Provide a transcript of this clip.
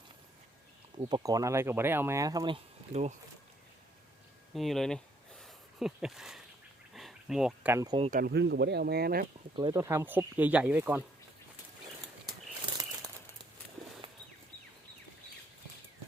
อุปกรณ์อะไรก็บ่ได้เอามานะครับนี่ดู นี่เลยนี่ หมวกกันพงกันพึ่งก็บ่ได้เอามานะครับก็เลยต้องทำครบใหญ่ๆไว้ก่อน